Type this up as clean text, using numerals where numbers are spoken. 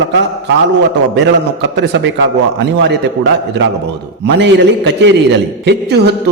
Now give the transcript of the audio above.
ಮೂಲಕ ಕಾಲು ಅಥವಾ ಬೆರಳನ್ನು ಕತ್ತರಿಸಬೇಕಾಗುವ ಅನಿವಾರ್ಯತೆ ಕೂಡ ಎದುರಾಗಬಹುದು. ಮನೆ ಇರಲಿ, ಕಚೇರಿ ಇರಲಿ, ಹೆಚ್ಚು ಹೊತ್ತು.